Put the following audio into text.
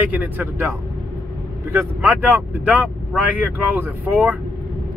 Making it to the dump. Because the dump right here closed at 4.